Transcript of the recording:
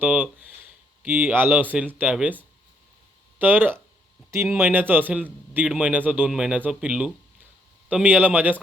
की आलं असेल त्यावेळेस. तर 3 महिन्याचं असेल, 1.5 महिन्याचं, 2 महिन्याचं पिल्लू. तर मी याला माझ्याच.